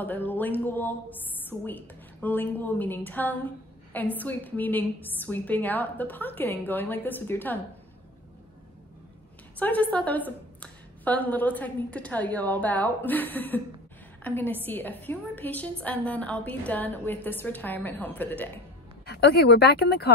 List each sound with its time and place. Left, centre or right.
0.0 s a woman's voice: centre
9.6 s a woman's voice: centre
19.0 s speech: left